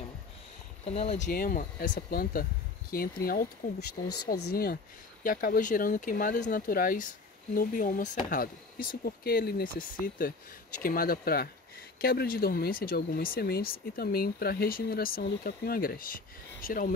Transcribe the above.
Canela de ema é essa planta que entra em autocombustão sozinha e acaba gerando queimadas naturais no bioma cerrado. Isso porque ele necessita de queimada para quebra de dormência de algumas sementes e também para regeneração do capim agreste. Geralmente